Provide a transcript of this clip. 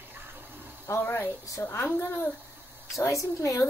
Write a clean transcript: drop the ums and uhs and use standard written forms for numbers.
Alright, so I think my other